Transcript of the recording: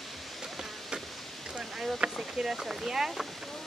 Con algo que se quiera solear.